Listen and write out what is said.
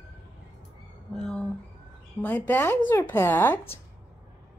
Well, my bags are packed.